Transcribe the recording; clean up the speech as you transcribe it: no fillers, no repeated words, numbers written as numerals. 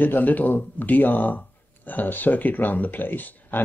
Did a little DR circuit round the place, and